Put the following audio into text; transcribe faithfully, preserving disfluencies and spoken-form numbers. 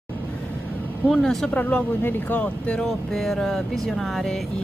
Un sopralluogo in elicottero per visionare i